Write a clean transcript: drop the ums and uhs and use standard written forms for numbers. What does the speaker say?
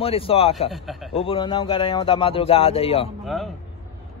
Muriçoca. O Brunão Garanhão da madrugada aí, ó.